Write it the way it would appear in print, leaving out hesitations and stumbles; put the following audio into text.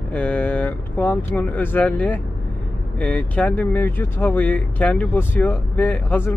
Quantum'un özelliği kendi mevcut havayı kendi basıyor ve hazır.